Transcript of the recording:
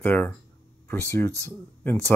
Their pursuits inside.